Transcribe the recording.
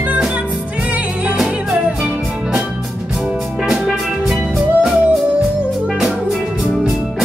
Losing steam. Ooh.